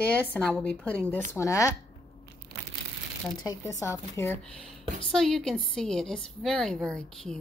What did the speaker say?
This, and I will be putting this one up. I'm gonna take this off of here so you can see it. It's very, very cute.